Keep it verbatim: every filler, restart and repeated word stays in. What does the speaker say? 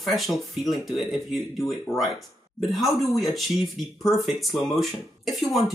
Professional feeling to it if you do it right. But how do we achieve the perfect slow motion? If you want to